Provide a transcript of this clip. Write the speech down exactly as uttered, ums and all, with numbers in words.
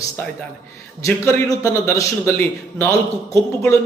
ಇದ್ದಾನೆ. ಜಕರೀಯನು ತನ್ನ ದರ್ಶನದಲ್ಲಿ ನಾಲ್ಕು ಕೊಂಬುಗಳನ್ನು.